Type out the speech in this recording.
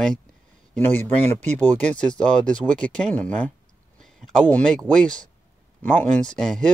Man. You know, he's bringing the people against this wicked kingdom, man. I will make waste mountains and hills.